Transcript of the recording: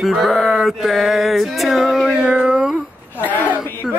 Happy birthday to you. Happy